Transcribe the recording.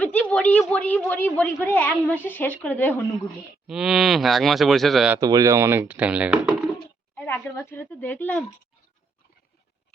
বড়ি বড়ি বড়ি বড়ি করে এক মাসে শেষ করে দেবে হনুগুলো। এক মাসে বড়ি শেষ হয়, এত বড়ি যাওয়া অনেক টাইম লাগে। আর আগের বছরে তো দেখলাম।